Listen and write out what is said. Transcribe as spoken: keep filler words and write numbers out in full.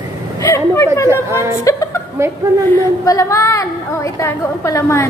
Ano pa dyan? May palaman. Palaman! Oh, itago ang palaman.